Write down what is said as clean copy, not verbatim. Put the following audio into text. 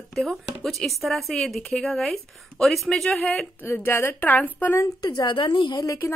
सकते हो, कुछ इस तरह से ये दिखेगा गाइस। और इसमें जो है ज्यादा ट्रांसपेरेंट ज्यादा नहीं है, लेकिन।